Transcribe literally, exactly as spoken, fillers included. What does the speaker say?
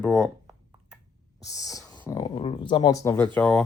Było. S- No, za mocno wleciało.